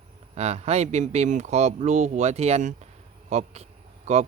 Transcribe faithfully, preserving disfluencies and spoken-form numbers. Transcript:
อ่าให้ปิมปิมขอบรูหัวเทียน ขอบ ขอบ